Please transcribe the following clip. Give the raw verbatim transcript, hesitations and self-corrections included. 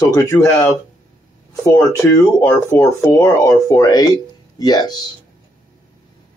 So could you have four two or four four or four eight? Yes.